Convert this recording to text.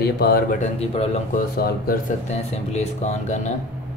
ये power button की problem को सॉल्व कर सकते हैं। सिंपली इसको ऑन करना है।